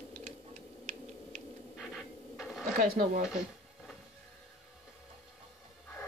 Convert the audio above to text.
Okay, it's not working.